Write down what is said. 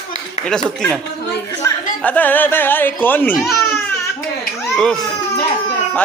এটা সত্যি না। আচ্ছা, এটা করনি। উফ।